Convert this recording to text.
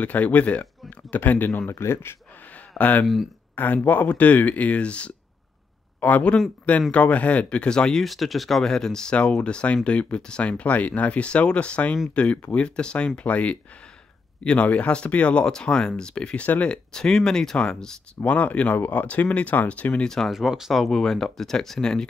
With it, depending on the glitch. And what I would do is I wouldn't then go ahead, because I used to just go ahead and sell the same dupe with the same plate. Now, if you sell the same dupe with the same plate, you know, it has to be a lot of times. But if you sell it too many times, too many times, Rockstar will end up detecting it, and you